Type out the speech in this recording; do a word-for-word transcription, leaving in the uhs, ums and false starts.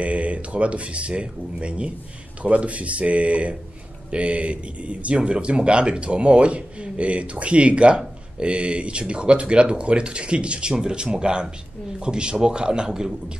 Twoba dufise ubumenyi, twoba dufise ivyiyumviro vy'umugambi bitomoye, tukiga ico gikorwa tugira dukore, tukiga ico ciyumviro c'umugambi ko gishoboka naho.